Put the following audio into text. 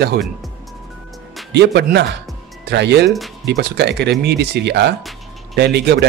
Tahun. Dia pernah trial di pasukan akademi di Serie A dan Liga.